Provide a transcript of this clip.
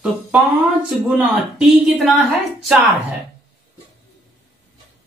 तो 5 गुना t कितना है, 4 है।